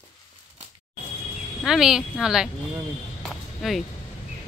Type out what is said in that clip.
मामि नालाय ओइ।